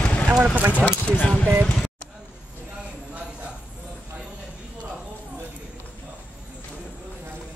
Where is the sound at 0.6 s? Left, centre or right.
Right.